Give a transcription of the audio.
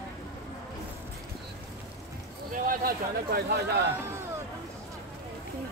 这边外套喜欢的可以套一下。